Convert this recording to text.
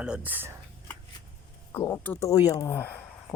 Lods. Kung totoo yung